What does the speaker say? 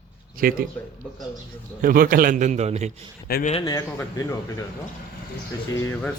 ખેતી બકાલાનો ધંધો નહીં. એમ હે ને એક વખત ભીંડો કર્યો હતો, પછી વર્ષ.